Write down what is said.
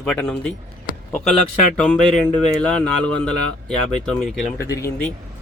Button ఉంది. 1,92,459 kilometre తిరిగింది.